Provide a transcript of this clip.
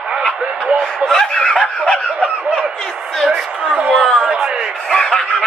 He said screw words.